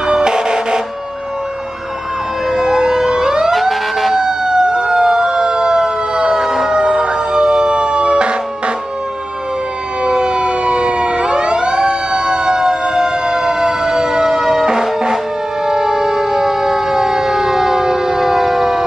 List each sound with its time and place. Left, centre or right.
0.0 s vehicle: centre
2.5 s emergency vehicle: centre
3.5 s emergency vehicle: centre
4.2 s emergency vehicle: centre
6.4 s fire engine: centre
6.7 s emergency vehicle: centre
10.0 s emergency vehicle: right; by 14.7 s centre
14.7 s music: centre
15.6 s siren: centre